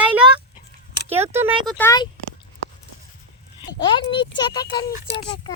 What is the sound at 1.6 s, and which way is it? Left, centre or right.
Speech, centre.